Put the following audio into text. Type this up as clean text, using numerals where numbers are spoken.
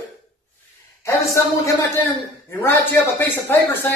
Having someone come out there and write you up a piece of paper saying